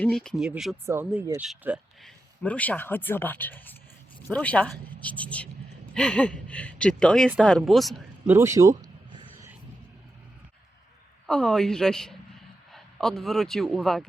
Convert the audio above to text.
Filmik nie wrzucony jeszcze. Mrusia, chodź zobacz. Mrusia, ci, ci, ci. Czy to jest arbuz? Mrusiu? Oj, żeś odwrócił uwagę.